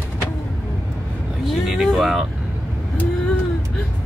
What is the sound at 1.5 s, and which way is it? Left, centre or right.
Vehicle, centre.